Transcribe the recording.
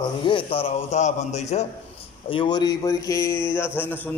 के तर उता बन्दैछ। यो वरिपरि केही छैन।